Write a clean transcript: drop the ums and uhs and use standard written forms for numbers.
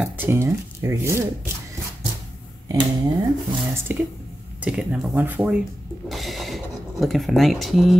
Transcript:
10. Very good. And last ticket, ticket number 140. Looking for 19.